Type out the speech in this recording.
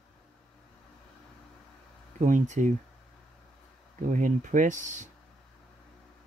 Going to go ahead and press.